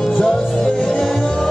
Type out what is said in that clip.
Just thinking.